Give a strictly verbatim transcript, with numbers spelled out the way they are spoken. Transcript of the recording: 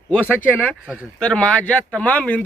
वो सच आहे ना? सच है. तर माझ्या तमाम हिंदू.